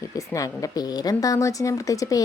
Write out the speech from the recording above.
ഇപ്പോൾ സ്നാക്കിന്റെ പേരെന്താണെന്ന് വെച്ചാൽ ഞാൻ പ്രത്യേകിച്ച്.